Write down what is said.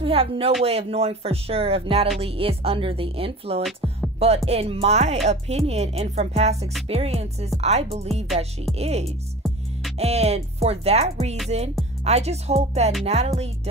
We have no way of knowing for sure if Natalie is under the influence, but in my opinion and from past experiences, I believe that she is. And for that reason, I just hope that Natalie